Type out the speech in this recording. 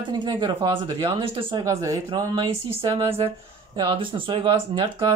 Elementininkine göre fazladır. Yanlıştır. Soy gazlar elektron almayı hiç sevmezler. Adı üstünde soy gaz, inert gaz.